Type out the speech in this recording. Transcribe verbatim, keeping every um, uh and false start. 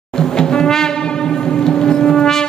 (no speech)